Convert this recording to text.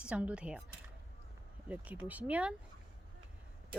정도 돼요. 이렇게 보시면.